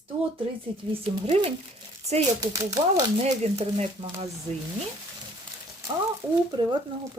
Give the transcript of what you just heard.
138 гривень. Це я купувала не в інтернет-магазині, а у приватного.